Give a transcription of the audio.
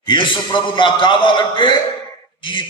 యేసు ప్రభు నాకు కావాలంటే ఈ